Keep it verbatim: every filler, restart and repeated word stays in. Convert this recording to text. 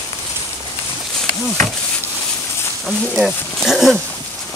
Oh, I'm here.